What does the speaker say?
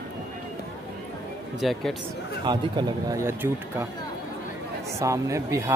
Jackets khadi का लग रहा है या जूट का। सामने बिहार।